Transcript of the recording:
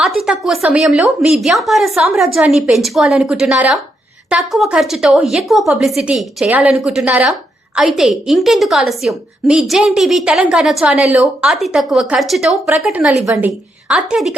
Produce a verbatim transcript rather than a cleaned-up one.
అతి తక్కువ సమయంలో మీ వ్యాపార సామ్రాజ్యాన్ని పెంచుకోవాలనుకుంటున్నారా? తక్కువ ఖర్చుతో ఎక్కువ పబ్లిసిటీ చేయాలనుకుంటున్నారా? అయితే ఇంకెందుకు ఆలస్యం? మీ జేఎన్టీవీ తెలంగాణ ఛానల్లో అతి తక్కువ ఖర్చుతో ప్రకటనలివ్వండి. అత్యధిక.